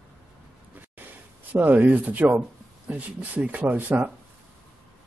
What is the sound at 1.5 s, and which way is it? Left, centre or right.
A man's voice, right.